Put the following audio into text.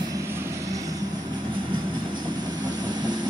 (no speech)